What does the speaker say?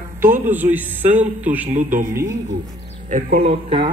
Todos os santos no domingo é colocar.